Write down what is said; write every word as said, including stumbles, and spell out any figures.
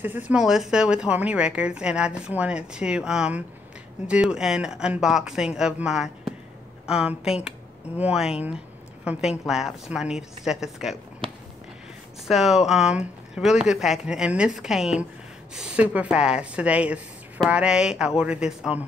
This is Melissa with Harmony Records, and I just wanted to um, do an unboxing of my um, Think One from Thinklabs, my new stethoscope. So, um, really good packaging, and this came super fast. Today is Friday. I ordered this on